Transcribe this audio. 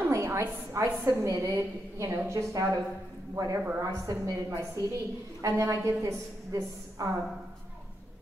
I submitted, you know, just out of whatever, I submitted my CD, and then I get this.